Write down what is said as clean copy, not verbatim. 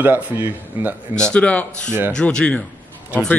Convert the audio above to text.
Stood out for you in that? Stood out, yeah. Jorginho. I